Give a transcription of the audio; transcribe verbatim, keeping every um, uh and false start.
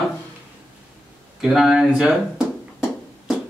कितना आया आंसर?